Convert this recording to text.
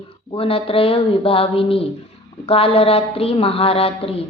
गुणत्रय विभाविनी Kalaratri महारात्री.